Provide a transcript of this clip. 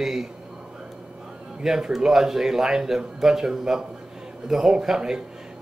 The Glenford Lodge, they lined a bunch of them up, the whole company.